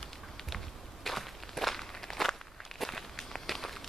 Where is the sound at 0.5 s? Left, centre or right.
Centre.